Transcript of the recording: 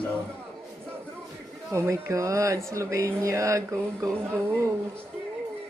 No. Oh my God, Slovenia, go, go, go.